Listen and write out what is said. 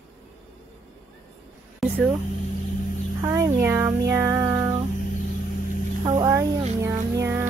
Zoo. Hi, meow meow. How are you, meow meow?